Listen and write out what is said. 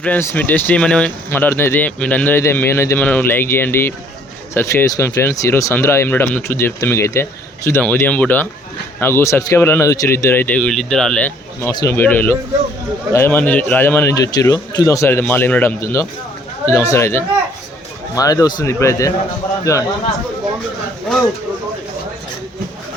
Friends, మీ test ఏమని మాట్లాడుతుంది. మీరందరూ అయితే మెయిన్ అయితే మనం లైక్ చేయండి, సబ్స్క్రైబ్ చేసుకోండి ఫ్రెండ్స్. ఈరోజు సంద్రా ఏం రేట్ అమ్ముతుందో చూసి చెప్తాం మీకు అయితే. చూద్దాం. ఉదయం పూట నాకు సబ్స్క్రైబర్లు అన్నది వచ్చారు ఇద్దరు అయితే, వీళ్ళిద్దరు వాళ్ళే మా వస్తున్న వీడియోలు రాజమండ్రి నుంచి వచ్చారు. చూద్దాం ఒకసారి అయితే మాల్ ఏం రేట్ అమ్ముతుందో చూద్దాం ఒకసారి అయితే. మాల్ అయితే వస్తుంది ఇప్పుడైతే చూడండి.